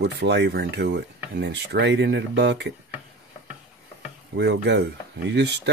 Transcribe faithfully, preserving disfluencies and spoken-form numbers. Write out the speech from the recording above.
With flavoring to it, and then straight into the bucket we'll go. You just stir.